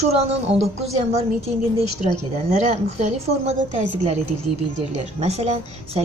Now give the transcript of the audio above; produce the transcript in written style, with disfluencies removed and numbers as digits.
Şuranın 19 yanvar mitinqində iştirak edənlərə müxtəlif formada təzyiqlər edildiyi bildirilir. Məsələn,